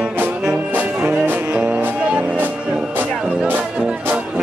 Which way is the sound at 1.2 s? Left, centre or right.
Right.